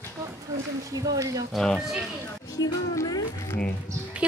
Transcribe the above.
당신 비가 올려. 어. 비가 오네. 응.